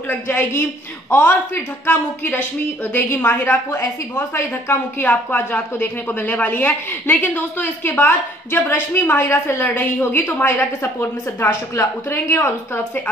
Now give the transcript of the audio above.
लग जाएगी और फिर धक्का मुक्की रश्मि देगी माहिरा को। ऐसी बहुत सारी धक्का मुक्की आपको आज रात को देखने को मिलने वाली है। लेकिन दोस्तों इसके बाद जब रश्मि माहिरा से लड़ रही होगी तो माहिरा के सपोर्ट में सिद्धार्थ शुक्ला उतरेंगे और उस तरफ से।